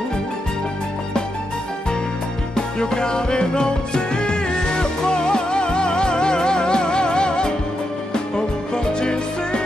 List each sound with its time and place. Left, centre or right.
2.5 s music: left